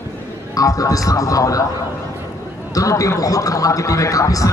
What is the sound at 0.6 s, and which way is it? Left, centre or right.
Speech, left.